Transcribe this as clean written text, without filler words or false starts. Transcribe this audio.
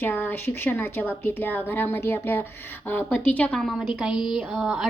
शिक्षणाच्या बाबतीतल्या, घरामध्ये आपल्या पतीच्या कामामध्ये काही.